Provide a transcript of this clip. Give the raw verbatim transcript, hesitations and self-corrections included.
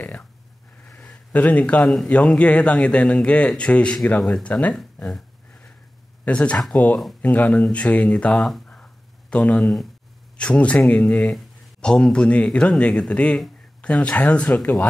그러니까 연기에 해당이 되는 게 죄의식이라고 했잖아요. 그래서 자꾸 인간은 죄인이다 또는 중생이니 범부니 이런 얘기들이 그냥 자연스럽게 와.